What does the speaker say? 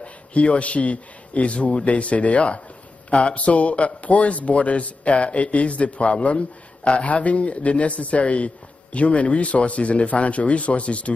he or she is who they say they are. So porous borders is the problem. Having the necessary human resources and the financial resources to